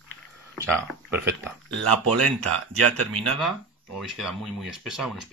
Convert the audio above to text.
O sea, perfecta. La polenta ya terminada, como veis queda muy muy espesa, una